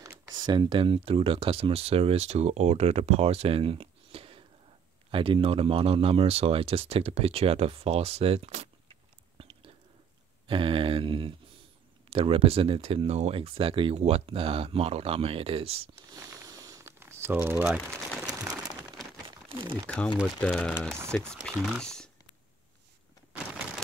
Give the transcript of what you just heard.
Send them through the customer service to order the parts, and I didn't know the model number, so I just take the picture of the faucet, and the representative know exactly what model number it is. So it comes with the 6 piece.